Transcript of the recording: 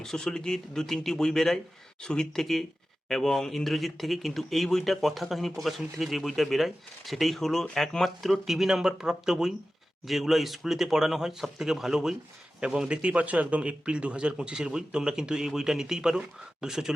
সোশ্যোলজির দু তিনটি বই বেরায় সুহিত থেকে এবং ইন্দ্রজিৎ থেকে, কিন্তু এই বইটা কথা কাহিনী প্রকাশনী থেকে যে বইটা বেরায় সেটাই হলো একমাত্র টিভি নাম্বার প্রাপ্ত বই, যেগুলো স্কুলেতে পড়ানো হয়, সবথেকে ভালো বই। এবং দেখতেই পাচ্ছ একদম এপ্রিল 2025-এর বই। তোমরা কিন্তু এই বইটা নিতেই পারো। 240।